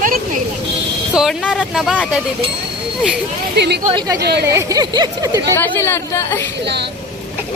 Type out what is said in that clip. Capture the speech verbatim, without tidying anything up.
सोडणारच ना बा आता दीदी. फेविकॉल का जोड आहे. कशी लढत.